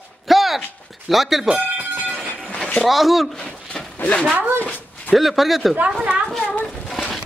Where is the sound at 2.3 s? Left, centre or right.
Centre.